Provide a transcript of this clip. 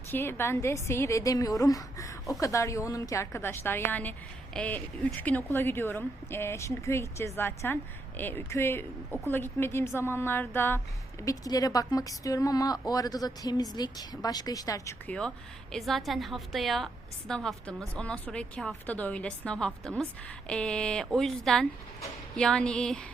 Ki ben de seyir edemiyorum. O kadar yoğunum ki arkadaşlar. Yani 3 gün okula gidiyorum. Şimdi köye gideceğiz zaten. Köye okula gitmediğim zamanlarda bitkilere bakmak istiyorum ama o arada da temizlik, başka işler çıkıyor. Zaten haftaya sınav haftamız. Ondan sonraki hafta da öyle sınav haftamız. O yüzden yani.